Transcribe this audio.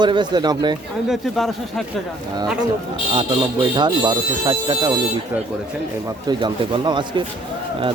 করে বেচলেন আপনি? আমি বেচছি 1260 টাকা। আচ্ছা, 98 ধান 1260 টাকা উনি বিক্রয় করেছেন, এইমাত্রই জানতে পারলাম। আজকে।